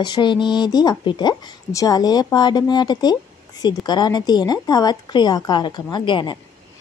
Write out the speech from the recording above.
ශ්‍රේණියේදී අපිට ජලය පාඩම යටතේ සිදු කරන්න තියෙන තවත් ක්‍රියාකාරකමක් ගැන.